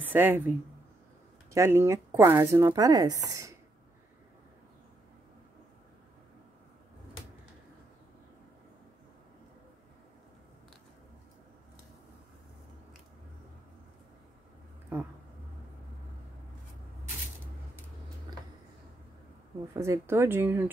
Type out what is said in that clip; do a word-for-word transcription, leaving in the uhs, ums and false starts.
Observem que a linha quase não aparece. Ó. Vou fazer todinho juntinho.